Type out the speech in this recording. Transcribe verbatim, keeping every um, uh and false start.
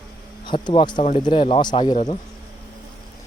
ಹತ್ತು box ತೊಗೊಂಡಿದ್ರೆ loss ಆಗಿರೋದು.